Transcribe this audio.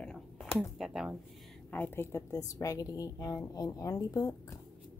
I don't know. Got that one. I picked up this Raggedy Ann and Andy book.